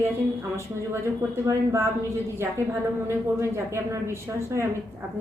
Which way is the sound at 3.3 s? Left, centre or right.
Right.